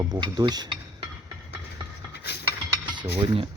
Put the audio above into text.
Був дощ. Сьогодні.